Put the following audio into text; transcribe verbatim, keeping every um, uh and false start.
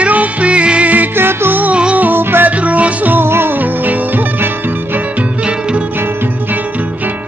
Ρουφίκ του Πετρούσου.